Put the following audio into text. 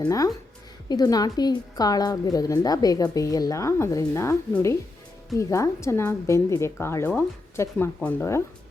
ಇದು ನಾಟಿ ಕಾಳಾಗಿರೋದ್ರಿಂದ ಬೇಗ ಬೇಯಲ್ಲ. ಅದರಿಂದ ನೋಡಿ, ಈಗ ಚೆನ್ನಾಗಿ ಬೆಂದಿದೆ ಕಾಳು. ಚೆಕ್ ಮಾಡಿಕೊಂಡು.